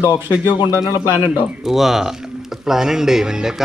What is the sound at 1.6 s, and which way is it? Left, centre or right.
Speech, centre.